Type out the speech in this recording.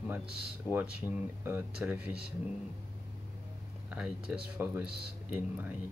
Much watching television. I just focus in my.